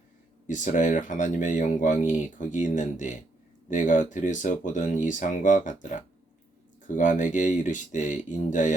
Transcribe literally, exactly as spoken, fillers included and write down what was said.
이스라엘 하나님의 영광이 거기 있는데 내가 들에서 보던 이상과 같더라. 그가 내게 이르시되 인자야.